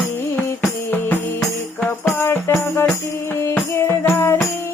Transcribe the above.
किती कपट करशी गिरधारी.